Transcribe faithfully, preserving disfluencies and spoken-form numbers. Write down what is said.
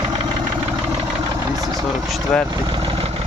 двісті сорок четвертий.